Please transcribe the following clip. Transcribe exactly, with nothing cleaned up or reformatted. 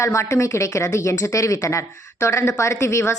மட்டுமே கிடைக்கிறது என்று தெரிவித்தனர். தொடர்ந்து பருத்தி விவசாய.